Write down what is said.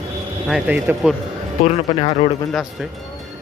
नाही तर इथं पूर्णपणे हा रोड बंद असतोय.